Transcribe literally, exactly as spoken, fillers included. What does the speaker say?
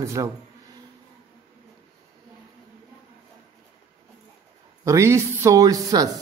മനസ്സിലാവും. റീസോഴ്സസ്.